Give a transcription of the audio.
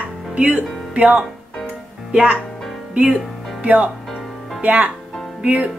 ビュ、ビョ、ビャ、ビュ、ビョ、ビャ、ビュ。